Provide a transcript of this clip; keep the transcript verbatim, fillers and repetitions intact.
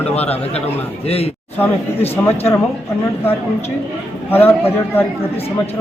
వార వెంకటరమణ జై. స్వామి ప్రతి సంవత్సరము పన్నెండు తారీఖు నుంచి పదహారు పదిహేడు తారీఖు ప్రతి సంవత్సరం.